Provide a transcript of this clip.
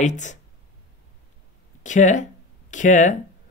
K, K.